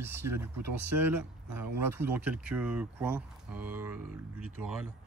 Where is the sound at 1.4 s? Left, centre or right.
Right.